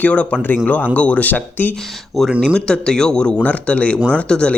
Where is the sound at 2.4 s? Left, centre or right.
Centre.